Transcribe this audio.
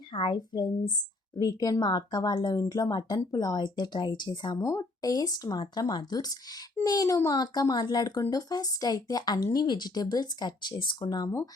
Hi friends, weekend మా అక్క వాళ్ళ ఇంట్లో మటన్ పులావ్ అయితే ట్రై చేసాము. టేస్ట్ మాత్రం అదుర్స్. నేను మా అక్క మాట్లాడుకుంటూ ఫస్ట్ అయితే అన్ని వెజిటేబుల్స్ కట్ చేసుకున్నాము.